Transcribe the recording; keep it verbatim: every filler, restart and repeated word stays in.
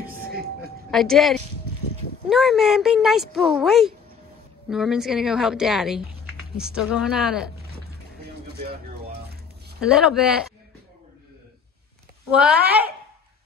I did. Norman, be nice boy. Norman's gonna go help Daddy. He's still going at it. I think I'm gonna be out here a while. A little bit. What?